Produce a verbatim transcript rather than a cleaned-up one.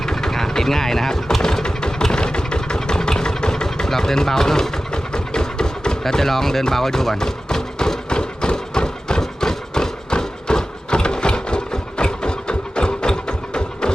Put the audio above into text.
อ่าติดง่ายนะครับ เราเดินเบาเนาะ เราจะลองเดินเบาให้ดูก่อน